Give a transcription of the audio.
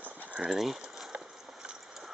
Ready?